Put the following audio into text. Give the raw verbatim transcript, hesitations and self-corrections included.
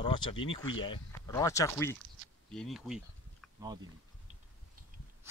Rocia, vieni qui, eh. Rocia qui. Vieni qui. No, di lì.